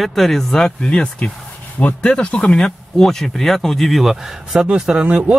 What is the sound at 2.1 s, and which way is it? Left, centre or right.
A man's voice, left.